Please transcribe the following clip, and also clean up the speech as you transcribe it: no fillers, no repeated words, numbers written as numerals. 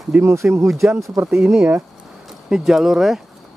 Di musim hujan seperti ini ya. Ini jalurnya.